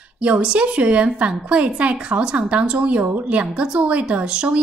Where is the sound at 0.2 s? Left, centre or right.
Centre.